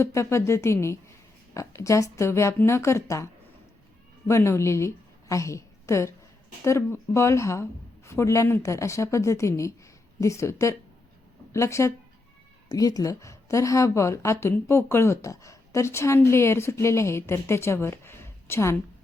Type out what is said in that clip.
सोप्या पद्धतीने जास्त व्याप न करता बनवलेली आहे. तर बॉल हा फोडल्यानंतर अशा पद्धतीने दिसतो. तर लक्षात घेतलं तर हा बॉल आतून पोकळ होता, तर छान लेयर सुटलेले आहे. तर त्याच्यावर छान.